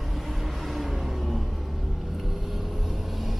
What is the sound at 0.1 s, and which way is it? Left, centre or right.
Vehicle, centre.